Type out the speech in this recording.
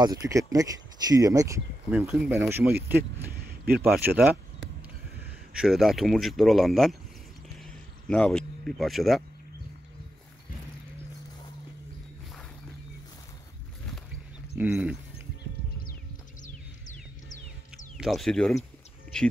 Tüketmek, çiğ yemek mümkün. Ben hoşuma gitti. Bir parça da şöyle daha tomurcukları olandan ne yapacağım? Bir parça da tavsiye ediyorum. Çiğ.